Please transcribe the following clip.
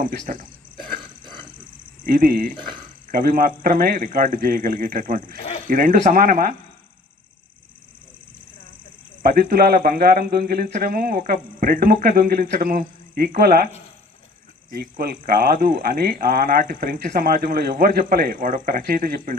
పంపిస్తాడు. ఇది కవి మాత్రమే రికార్డు చేయగలిగేటటువంటి విషయం. ఈ రెండు సమానమా? 10 తులాల బంగారం దొంగిలించడము, ఒక బ్రెడ్ ముక్క దొంగిలించడము ఈక్వలా? ఈక్వల్ కాదు అని ఆనాటి ఫ్రెంచ్ సమాజంలో ఎవ్వరు చెప్పలే, వాడు ఒక రచయిత చెప్పిండు.